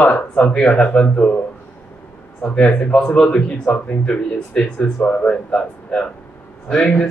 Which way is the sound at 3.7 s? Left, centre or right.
Left.